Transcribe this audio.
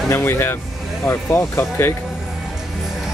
And then we have our fall cupcake.